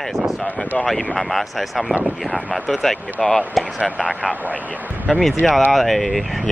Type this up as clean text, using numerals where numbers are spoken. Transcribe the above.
其實上去都可以慢慢細心留意下，同埋都真係幾多影相打卡位嘅。咁然之後啦，我哋。